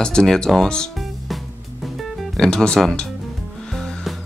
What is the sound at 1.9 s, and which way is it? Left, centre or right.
Music, centre.